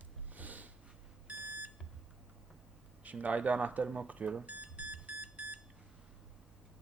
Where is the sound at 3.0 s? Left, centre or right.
Right.